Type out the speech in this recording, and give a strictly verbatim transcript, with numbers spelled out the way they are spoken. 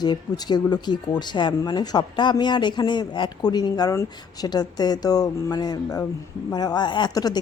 যে পুচকেগুলো কী করছে, মানে সবটা আমি আর এখানে অ্যাড করিনি, কারণ সেটাতে তো মানে মানে এতটা।